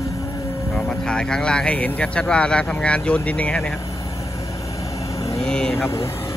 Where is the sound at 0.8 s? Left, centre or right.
Centre.